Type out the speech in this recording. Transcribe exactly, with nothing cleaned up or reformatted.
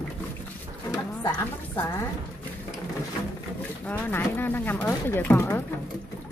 Bánh xả, bánh xả. Đó, nãy nó, nó ngâm ớt, bây giờ còn ớt.